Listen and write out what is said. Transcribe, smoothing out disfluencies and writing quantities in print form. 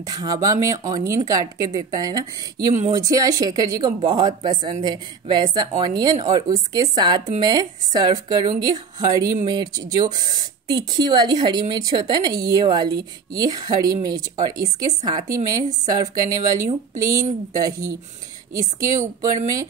ढाबा में ऑनियन काट के देता है ना, ये मुझे और शेखर जी को बहुत पसंद है वैसा ऑनियन। और उसके साथ मैं सर्व करूँगी हरी मिर्च, जो तीखी वाली हरी मिर्च होता है ना, ये वाली, ये हरी मिर्च। और इसके साथ ही मैं सर्व करने वाली हूँ प्लेन दही। इसके ऊपर में।